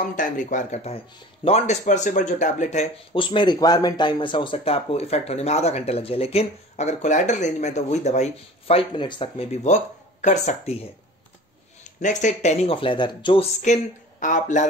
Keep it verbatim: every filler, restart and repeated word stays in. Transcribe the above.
कम time require करता है। Non dispersible जो टैबलेट है उसमें रिक्वायरमेंट टाइम ऐसा हो सकता है आपको इफेक्ट होने में आधा घंटा लग जाए, लेकिन अगर कोलाइडल रेंज में तो वही दवाई फाइव मिनट्स तक में भी वर्क कर सकती है। नेक्स्ट है tanning of leather. जो स्किन आप लेदर।